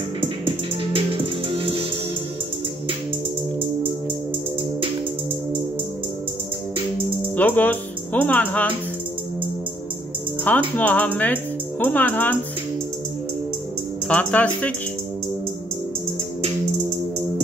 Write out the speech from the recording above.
Logos, Human Hunt, Hunt Muhammed, Human Hunt, Fantastic.